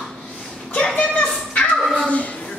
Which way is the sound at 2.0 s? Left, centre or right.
Left.